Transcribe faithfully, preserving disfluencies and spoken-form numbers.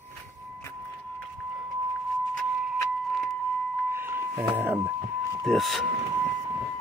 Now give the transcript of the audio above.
And this.